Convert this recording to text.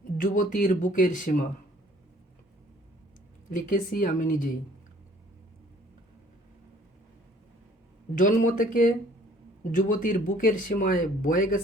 যুবতীর বুকের সীমা লিখেছি আমি নিজেই। জন্ম থেকে যুবতীর বুকের সীমায় বয়ে গেছে।